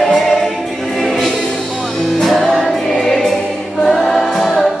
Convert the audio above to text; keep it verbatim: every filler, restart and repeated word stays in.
The name of